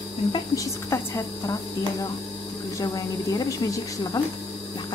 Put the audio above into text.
من بعد مشيت قطعت هاد الطرف ديالها، ديك الجوانب ديالها باش ما يجيكش الغلط.